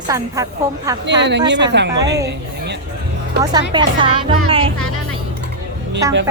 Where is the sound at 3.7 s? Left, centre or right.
Centre.